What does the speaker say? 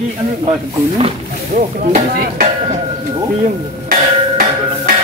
Anu, gunung. Iya.